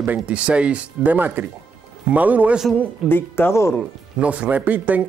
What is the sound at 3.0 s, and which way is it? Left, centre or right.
Speech, left.